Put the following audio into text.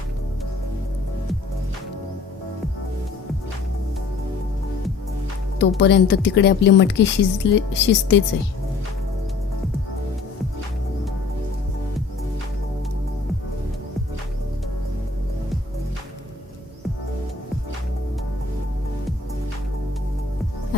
तोपर्यंत तिकडे आपली मटकी शिजतेच आहे.